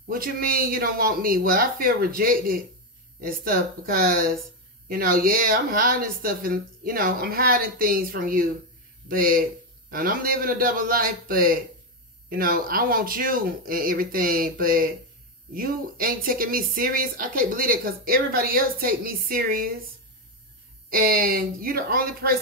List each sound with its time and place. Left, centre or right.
0.1 s speech: right
20.9 s speech: right